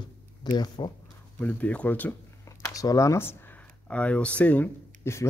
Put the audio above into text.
Therefore will be equal to, so learners, I was saying if you